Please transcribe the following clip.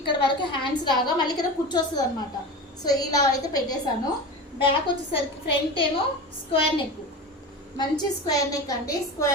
ఇక్కడ వరకు హ్యాండ్స్ లాగా మళ్ళీ ఇక్కడ కుచ్చు వస్తుంది అనమాట. సో ఇలా అయితే పెట్టేశాను. బ్యాక్ వచ్చేసరికి ఫ్రంట్ ఏమో స్క్వేర్ నెక్, మంచి స్క్వేర్ నెక్ అండి. స్క్వేర్.